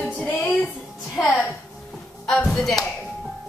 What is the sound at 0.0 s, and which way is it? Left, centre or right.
Music, centre.